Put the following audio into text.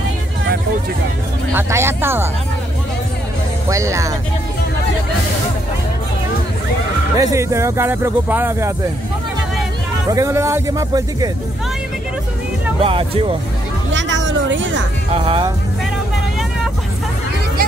Hasta allá estaba. Pues la... Bessy, te veo cara preocupada, fíjate. ¿Por qué no le das a alguien más por el ticket? No, yo me quiero subir. Va, chivo. Y anda dolorida. Ajá. Pero ya me va a pasar.